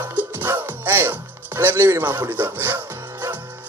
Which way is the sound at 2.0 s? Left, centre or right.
Right.